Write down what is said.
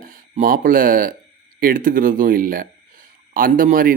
மாப்பிள்ளை எடுத்துக்கிறதும் இல்லை. அந்த மாதிரி.